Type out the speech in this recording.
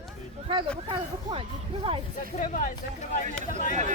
Михайло, Михайло, виходь, відкривай. Закривай, закривай, не давай.